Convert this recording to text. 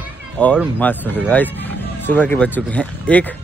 और मस्त हूँ। तो गाइस सुबह के बज चुके हैं 1।